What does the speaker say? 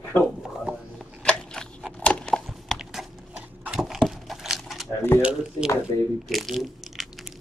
Come on. Have you ever seen a baby pigeon?